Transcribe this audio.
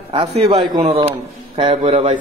আসি ভাই কোন রকম খায়া পয়রা ভাই।